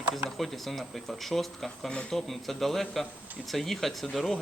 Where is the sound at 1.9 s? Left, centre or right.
Centre.